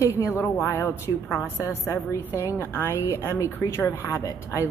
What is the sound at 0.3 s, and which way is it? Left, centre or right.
A woman's voice, left.